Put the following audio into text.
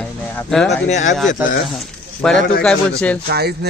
तुम्ही ॲप घेतला. परत तू काय बोलशील? काहीच नाही.